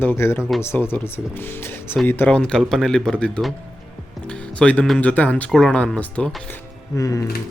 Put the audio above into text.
ಕೇದಾರನಾಥ ಉತ್ಸವ ತೋರಿಸಿದೆ. ಸೊ ಈ ಥರ ಒಂದು ಕಲ್ಪನೆಯಲ್ಲಿ ಬರೆದಿದ್ದು. ಸೊ ಇದನ್ನು ನಿಮ್ಮ ಜೊತೆ ಹಂಚ್ಕೊಳ್ಳೋಣ ಅನ್ನಿಸ್ತು.